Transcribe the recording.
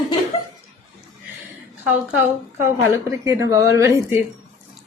খাও খাও খাও, ভালো করে খেয়ে নাও বাবার বাড়িতে।